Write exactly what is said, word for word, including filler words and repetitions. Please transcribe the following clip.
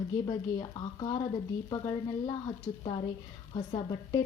ಬಗೆ ಬಗೆಯ ಆಕಾರದ ದೀಪಗಳನ್ನೆಲ್ಲ ಹಚ್ಚುತ್ತಾರೆ. ಹೊಸ ಬಟ್ಟೆ.